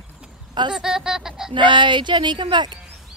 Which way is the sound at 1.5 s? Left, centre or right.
Right.